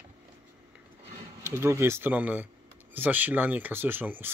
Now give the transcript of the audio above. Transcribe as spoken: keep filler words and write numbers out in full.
Z drugiej strony zasilanie klasyczną.